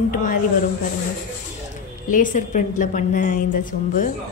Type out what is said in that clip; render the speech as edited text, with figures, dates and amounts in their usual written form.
மாதிரி வரும் பாருங்கள். லேசர் பிரிண்டில் பண்ண இந்த சொம்பு.